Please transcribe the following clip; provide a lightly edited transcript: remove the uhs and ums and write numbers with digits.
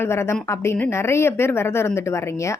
விரதம் அப்படின்னு நிறைய பேர் விரதம் இருந்துட்டு வர்றீங்க.